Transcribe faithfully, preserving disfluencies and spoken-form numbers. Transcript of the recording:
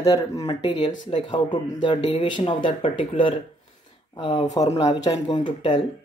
Other materials, like how to the derivation of that particular uh, formula which I am going to tell.